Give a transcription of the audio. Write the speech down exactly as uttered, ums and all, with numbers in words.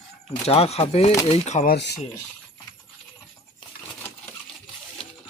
যা খাবে এই খাবার শেষ।